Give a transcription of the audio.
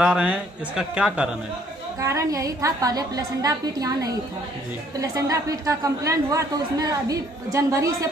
रहे हैं, इसका क्या कारण है? कारण यही था, पहले प्लेसेंटा पीठ यहाँ नहीं था। जी। प्लेसेंटा पीठ का कंप्लेन हुआ तो उसमें अभी जनवरी से।